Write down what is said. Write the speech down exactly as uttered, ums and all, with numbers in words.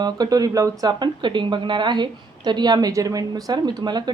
कटोरी ब्लाऊजचं आपण कटिंग बघणार आहे. तर या मेजरमेंटनुसार मी तुम्हाला.